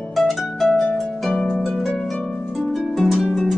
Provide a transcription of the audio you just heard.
(no speech)